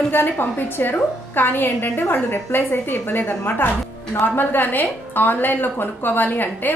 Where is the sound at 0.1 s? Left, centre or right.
Left.